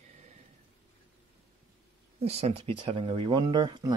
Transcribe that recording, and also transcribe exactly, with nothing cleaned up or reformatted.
This centipede's having a wee wander, and